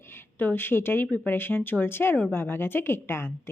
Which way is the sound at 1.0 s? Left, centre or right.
Left.